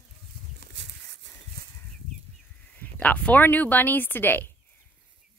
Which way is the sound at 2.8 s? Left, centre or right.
Centre.